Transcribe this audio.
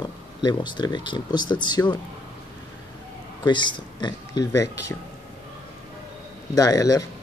Le vostre vecchie impostazioni. Questo è il vecchio dialer.